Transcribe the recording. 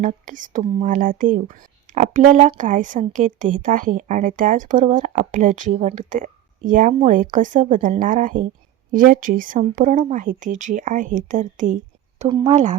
नक्कीच तुम्हाला देव आपल्याला काय संकेत देत आहे आणि त्याचबरोबर आपलं जीवन यामुळे कसं बदलणार आहे याची संपूर्ण माहिती जी आहे तर ती तुम्हाला.